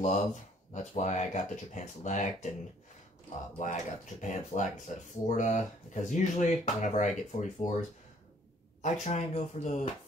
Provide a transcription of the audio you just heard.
Love. That's why I got the Japan Select and why I got the Japan flag instead of Florida. Because usually, whenever I get 44s, I try and go for the